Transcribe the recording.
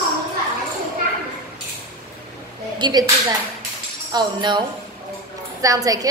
Give it to Giang. Oh no. Giang, take it.